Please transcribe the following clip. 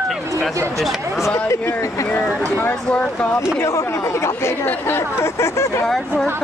Well, your hard work all paid off. Got bigger. Your hard work.